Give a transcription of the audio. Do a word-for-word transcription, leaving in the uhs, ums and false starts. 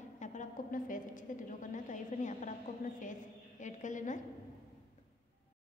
यहाँ पर आपको अपना फेस अच्छे से ड्रॉ करना है। तो आइए फ्रेंड, यहाँ पर आपको अपना फेस ऐड कर लेना है।